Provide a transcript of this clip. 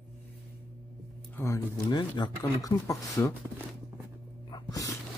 아, 이번엔 약간 큰 박스.